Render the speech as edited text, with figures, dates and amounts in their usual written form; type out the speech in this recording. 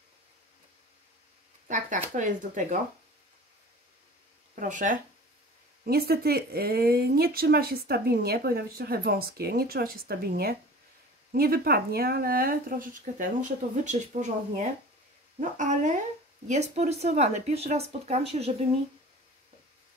Tak, tak, to jest do tego. Proszę. Niestety nie trzyma się stabilnie, powinno być trochę wąskie, nie trzyma się stabilnie. Nie wypadnie, ale troszeczkę ten, muszę to wytrzeć porządnie. No ale jest porysowane. Pierwszy raz spotkałam się, żeby mi